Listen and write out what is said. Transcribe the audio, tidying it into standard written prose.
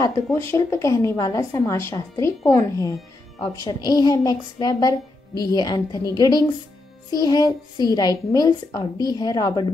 को शिल्प कहने वाला समाजशास्त्री कौन है? ऑप्शन ए है max weber, B है एंथनी गिडिंग्स, सी है सी राइट मिल्स और डी है रॉबर्ट।